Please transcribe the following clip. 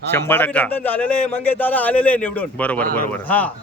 100%. अभिनंदन झालेलं आहे, मंगेश दादा आलेले आहे निवडून. बरोबर बरोबर. हा.